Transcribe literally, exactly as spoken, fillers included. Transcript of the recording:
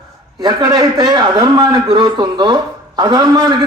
ఎక్కడైతే అధర్మానికి గురవుతుందో అధర్మానికి.